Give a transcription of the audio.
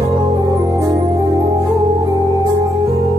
(no speech)